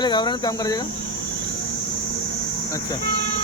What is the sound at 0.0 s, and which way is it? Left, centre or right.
Speech, centre.